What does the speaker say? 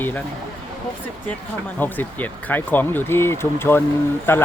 แล้วเนี่ย 67เข้ามา 67 ขายของอยู่ที่ชุมชนตลาด